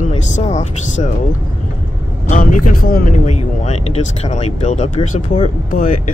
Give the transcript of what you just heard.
Soft, so you can fold them any way you want and just kind of like build up your support. But